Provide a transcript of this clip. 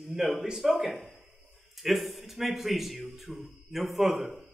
Nobly spoken. If it may please you to no further.